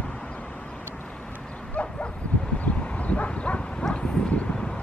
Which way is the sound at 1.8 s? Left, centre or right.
Left.